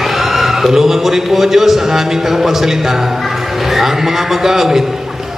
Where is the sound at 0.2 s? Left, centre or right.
Centre.